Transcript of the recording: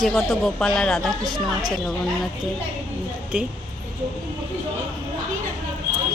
যে কত গোপাল আর রাধাকৃষ্ণ আছে, জগন্নাথের মূর্তি।